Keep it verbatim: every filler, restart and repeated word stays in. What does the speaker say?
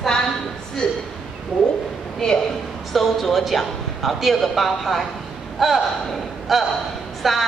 三四五六，收左脚。好，第二个八拍，二二三。